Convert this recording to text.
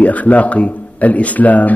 أخلاق الإسلام.